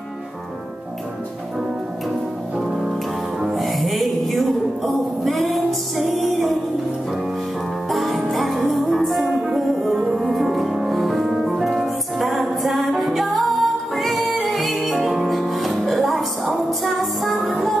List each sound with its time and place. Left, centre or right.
2.5 s music: centre
3.5 s music: centre
7.9 s music: centre